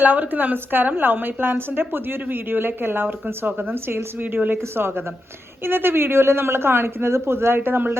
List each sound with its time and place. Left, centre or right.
0.0 s a woman's voice: right